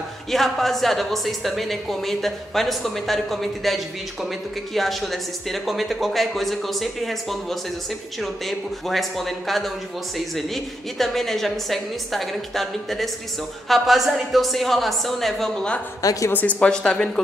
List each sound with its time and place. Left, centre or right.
0.3 s a woman's voice: centre
16.0 s a woman's voice: left
16.3 s speech: left
16.5 s speech: centre